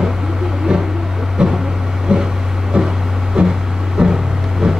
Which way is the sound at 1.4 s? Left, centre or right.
Right.